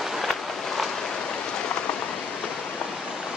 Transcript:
(no speech)